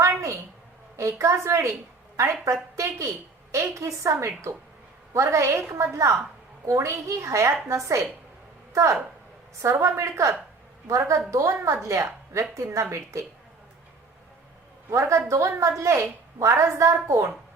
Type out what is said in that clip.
सर्वांनी एकाच वेळी आणि प्रत्येकी एक हिस्सा मिळतो. वर्ग 1 मधला कोणीही हयात नसेल तर सर्व मिळकत वर्ग 2 मधल्या व्यक्तींना मिळते. वर्ग 2 मधले वारसदार कोण?